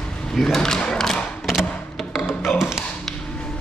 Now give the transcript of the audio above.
You got.